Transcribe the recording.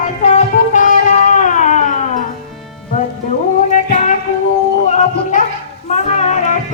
पुकारा, बदलवून टाकू आपला महाराष्ट्र.